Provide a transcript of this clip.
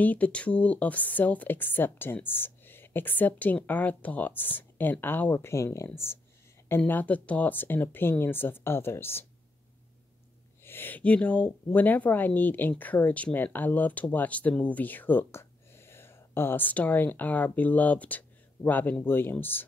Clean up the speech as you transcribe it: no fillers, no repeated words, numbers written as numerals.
Need the tool of self-acceptance, accepting our thoughts and our opinions, and not the thoughts and opinions of others. You know, whenever I need encouragement, I love to watch the movie Hook, starring our beloved Robin Williams.